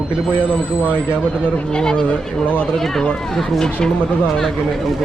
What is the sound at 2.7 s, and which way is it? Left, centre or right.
Speech, centre.